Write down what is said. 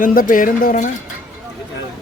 എന്താ പേരെന്താ പറയണേ?